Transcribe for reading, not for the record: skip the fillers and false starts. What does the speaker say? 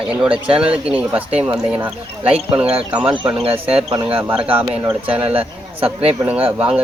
என்னோட சேனலுக்கு நீங்கள் ஃபஸ்ட் டைம் வந்தீங்கன்னா லைக் பண்ணுங்கள், கமெண்ட் பண்ணுங்கள், ஷேர் பண்ணுங்கள். மறக்காமல் என்னோடய சேனலை சப்ஸ்கிரைப் பண்ணுங்கள். வாங்க.